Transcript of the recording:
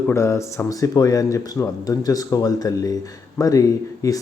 కూడా సమసిపోయాయని చెప్పి నువ్వు అర్థం చేసుకోవాలి తల్లి. మరి ఈ.